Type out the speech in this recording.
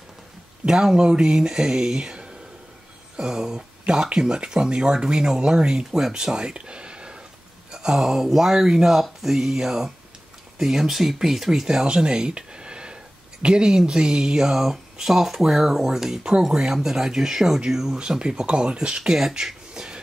Downloading a document from the Arduino Learning website, wiring up the MCP3008, getting the software or the program that I just showed you, some people call it a sketch,